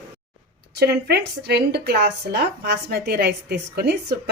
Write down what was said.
చూడండి ఫ్రెండ్స్, 2 గ్లాసుల బాస్మతి రైస్ తీసుకొని.